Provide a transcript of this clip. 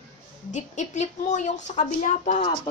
I-flip mo yung sa kabila pa.